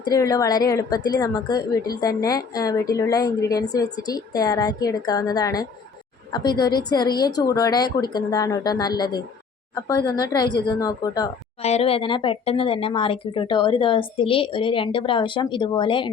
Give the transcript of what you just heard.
ഇത്രയേ ഉള്ളൂ. വളരെ എളുപ്പത്തിൽ നമുക്ക് വീട്ടിൽ തന്നെ വീട്ടിലുള്ള ഇൻഗ്രീഡിയൻസ് വെച്ചിട്ട് തയ്യാറാക്കി എടുക്കാവുന്നതാണ്. അപ്പോൾ ഇതൊരു ചെറിയ ചൂടോടെ കുടിക്കുന്നതാണ് കേട്ടോ നല്ലത്. അപ്പോൾ ഇതൊന്ന് ട്രൈ ചെയ്ത് നോക്കൂ കേട്ടോ. വയറുവേദന പെട്ടെന്ന് തന്നെ മാറിക്കിട്ടും കേട്ടോ. ഒരു ദിവസത്തിൽ ഒരു 2 പ്രാവശ്യം ഇതുപോലെ.